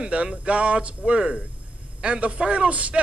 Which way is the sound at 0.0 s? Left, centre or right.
Right.